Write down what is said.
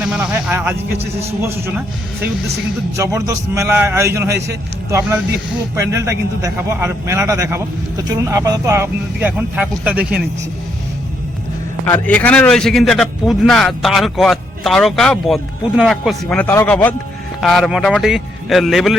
মেলা হয়। আর আজকে হচ্ছে সেই শুভ সূচনা, সেই উদ্দেশ্যে কিন্তু জবরদস্ত মেলা আয়োজন হয়েছে। তো আপনাদের দিকে পুরো প্যান্ডেলটা কিন্তু দেখাবো আর মেলাটা দেখাবো। তো চলুন আপাতত আপনাদের দিকে এখন ঠাকুরটা দেখিয়ে নিচ্ছি। আর এখানে রয়েছে কিন্তু একটা পুতনা তারকা বধ, পুতনা রাক্ষসী মানে তারকা বধ। আর মোটামুটি লেভেল।